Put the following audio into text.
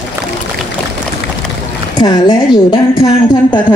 ค่ะและอยู่ด้านข้างท่านประธาน